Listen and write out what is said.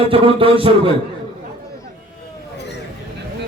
यांच्याकडून 200 रुपये.